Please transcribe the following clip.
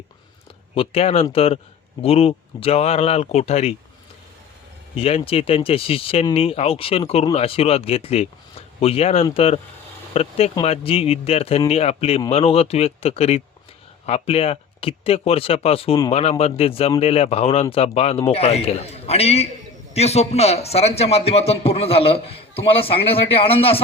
व त्यानंतर गुरु जवाहरलाल कोठारी यांचे त्यांच्या शिष्यांनी औक्षण करून आशीर्वाद घेतले व यानंतर प्रत्येक माजी विद्यार्थ्यांनी आपले मनोगत व्यक्त करीत आपल्या कित्येक वर्षापासून मनामध्ये जमलेल्या भावनांचा बांध मोकळा केला. आणि ते स्वप्न सरांच्या माध्यमातून पूर्ण झालं. तुम्हाला सांगण्यासाठी आनंद असा.